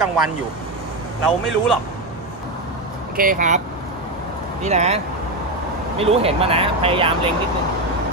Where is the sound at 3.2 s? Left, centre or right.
Right.